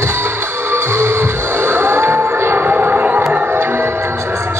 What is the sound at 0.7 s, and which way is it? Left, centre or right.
Music, right.